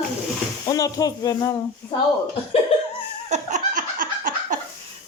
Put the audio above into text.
Onlar toz biberini alın. Sağ ol.